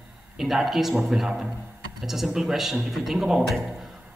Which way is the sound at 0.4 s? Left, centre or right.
Centre.